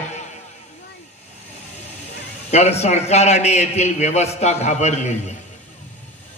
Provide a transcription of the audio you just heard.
तर सरकार आणि येथील व्यवस्था घाबरलेली आहे.